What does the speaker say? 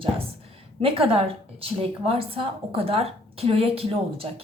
Ne kadar çilek varsa o kadar kiloya kilo olacak.